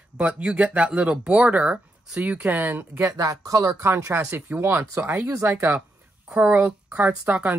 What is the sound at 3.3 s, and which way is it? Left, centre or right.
Speech, right.